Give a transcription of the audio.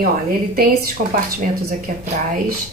Olha, ele tem esses compartimentos aqui atrás.